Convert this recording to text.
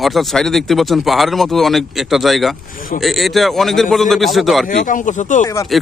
অর্থাৎ সাইডে দেখতে পাচ্ছেন পাহাড়ের মতো অনেক একটা জায়গা, এটা অনেকদিন পর্যন্ত বিস্তৃত আর কি। কাম করছে তো।